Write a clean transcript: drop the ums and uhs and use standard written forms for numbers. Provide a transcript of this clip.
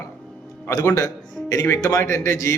അതുകൊണ്ട് എനിക്ക് വ്യക്തമായിട്ട് എന്റെ